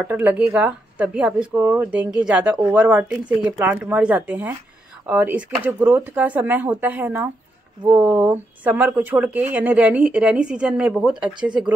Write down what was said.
Water लगेगा तभी आप इसको देंगे, ज़्यादा ओवर वाटरिंग से ये प्लांट मर जाते हैं। और इसके जो ग्रोथ का समय होता है ना, वो समर को छोड़ के यानी रेनी सीजन में बहुत अच्छे से ग्रो।